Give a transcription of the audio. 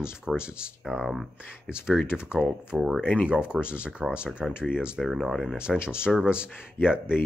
Of course, it's very difficult for any golf courses across our country as they're not an essential service, yet they